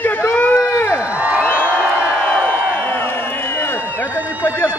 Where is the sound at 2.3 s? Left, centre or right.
Left.